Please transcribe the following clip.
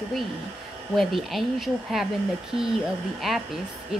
3, where the angel having the key of the abyss is.